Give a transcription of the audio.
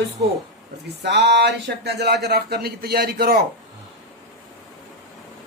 इसको, इसकी सारी शक्तियां जला के राख करने की तैयारी करो।